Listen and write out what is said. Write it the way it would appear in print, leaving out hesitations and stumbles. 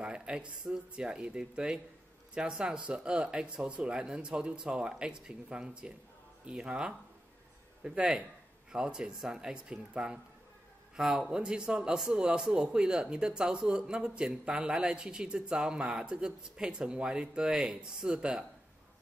来，x 加1，对不对？加上12x 抽出来，能抽就抽啊，x 平方减1哈，对不对？好，减3x 平方。好，文琪说，老师我会了，你的招数那么简单，来来去去这招嘛，这个配成 y 对不对？是的。